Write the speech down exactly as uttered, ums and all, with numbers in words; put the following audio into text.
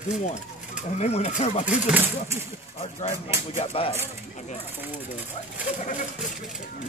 Do one. And they went, everybody just started grabbing once we got back. I got four of the.